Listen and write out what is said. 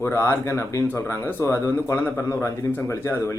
ஒரு ஆர்கன் அப்படின்னு சொல்றாங்க. ஸோ அது வந்து குழந்தை பிறந்த ஒரு 5 நிமிஷம் கழிச்சு அது வெளியே.